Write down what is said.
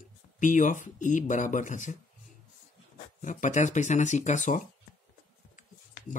પી of ઈ બરાબર થશે 50 પૈસાના સિક્કા 100.